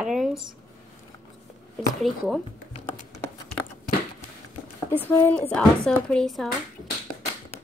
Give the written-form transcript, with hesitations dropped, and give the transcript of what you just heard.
Patterns, which is pretty cool. This one is also pretty soft.